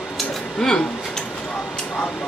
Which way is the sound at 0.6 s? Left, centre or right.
Centre.